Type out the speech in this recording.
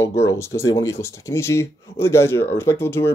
Girls because they want to get close to Takemichi, or the guys are respectful to her.